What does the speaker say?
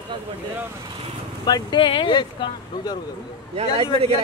Birthday है इसका। रुक जा रुक जा। यहाँ राइट में देखिए।